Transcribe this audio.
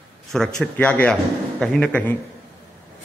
सुरक्षित किया गया है। कहीं न कहीं।